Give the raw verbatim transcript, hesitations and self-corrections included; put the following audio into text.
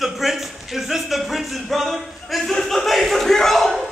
The prince? Is this the prince's brother? Is this the face of hero?